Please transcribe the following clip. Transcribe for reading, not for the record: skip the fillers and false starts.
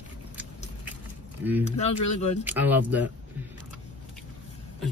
That was really good. I love that.